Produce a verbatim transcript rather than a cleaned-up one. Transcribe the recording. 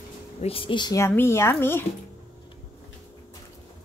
Which is yummy, yummy.